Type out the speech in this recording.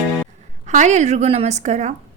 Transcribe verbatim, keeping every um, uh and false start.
Hi, ಎಲ್ರಿಗೂ ನಮಸ್ಕಾರ.